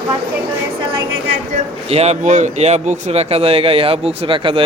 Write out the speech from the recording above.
बच्चे को ऐसा लगेगा जो यहाँ बुक्स रखा जाएगा, यहाँ बुक्स रखा जाएगा।